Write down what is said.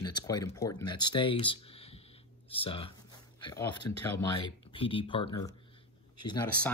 It's quite important that stays. So I often tell my PD partner, she's not a